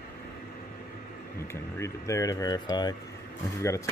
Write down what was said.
You can read it there to verify. If you've got a